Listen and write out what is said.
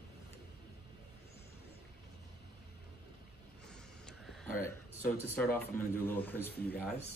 Alright, so to start off, I'm going to do a little quiz for you guys.